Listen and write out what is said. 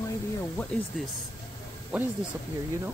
Idea. What is this? What is this up here, you know?